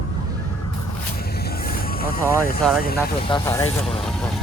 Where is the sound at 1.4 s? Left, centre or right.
Left.